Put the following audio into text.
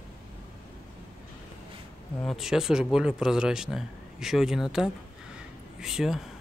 Вот сейчас уже более прозрачная. Еще один этап, и все.